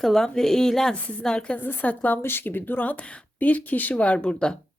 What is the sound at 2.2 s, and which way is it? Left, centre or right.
Speech, left.